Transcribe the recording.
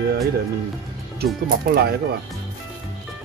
Ấy để mình chụp cái bọc nó lại các bạn.